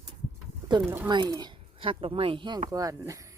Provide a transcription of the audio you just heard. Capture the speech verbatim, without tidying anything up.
ต้นดอกไม้ฮักดอกไม้แห้งก่อน